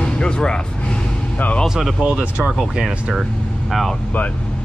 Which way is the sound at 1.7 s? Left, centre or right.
Centre.